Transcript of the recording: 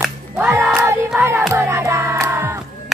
Walau di mana berada.